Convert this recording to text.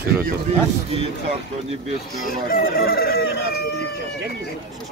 Жүрүп атат. Еврейские, Царство Небесное.